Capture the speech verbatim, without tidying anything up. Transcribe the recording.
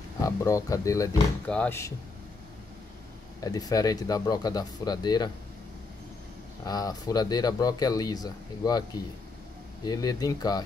A broca dele é de encaixe, é diferente da broca da furadeira. A furadeira, a broca é lisa, igual aqui. Ele é de encaixe.